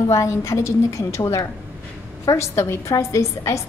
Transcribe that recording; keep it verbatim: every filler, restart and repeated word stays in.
One intelligent controller. First, we press this S.